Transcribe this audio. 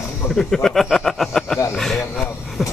นั่นแหละแล้ว